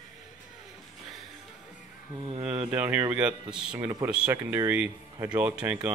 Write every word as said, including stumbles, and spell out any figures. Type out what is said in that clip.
Uh, down here we got this. I'm gonna put a secondary hydraulic tank on.